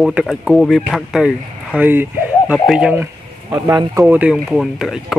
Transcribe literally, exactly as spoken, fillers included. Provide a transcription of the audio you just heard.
ទឹកអាចគោវាផឹកទៅ ហើយដល់ពេលចឹងអត់បានកូរទេបងប្អូន ទឹកអាចគោ។